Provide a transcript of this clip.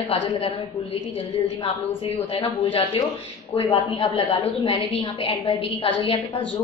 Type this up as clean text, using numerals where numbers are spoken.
काजल लगाना मैं भूल गई थी, जल्दी जल्दी में आप लोगों से भी होता है ना, भूल जाते हो, कोई बात नहीं, अब लगा लो। तो मैंने भी यहाँ पे NYB की काजल लिया, आपके पास जो।